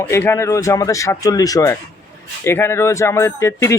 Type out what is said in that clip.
এখানে রয়েছে আমাদের 4701, এখানে রয়েছে আমাদের 33।